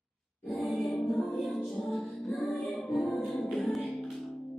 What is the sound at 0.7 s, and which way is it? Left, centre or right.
Music, centre.